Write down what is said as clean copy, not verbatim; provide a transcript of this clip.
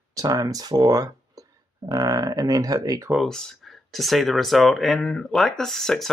times 4, and then hit equals to see the result. And like the 6.